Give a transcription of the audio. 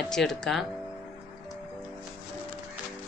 മാറ്റിയെടുക്കാം.